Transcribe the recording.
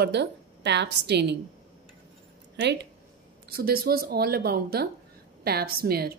The Pap staining, right? So this was all about the Pap smear.